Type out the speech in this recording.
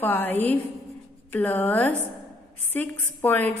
5 plus 6.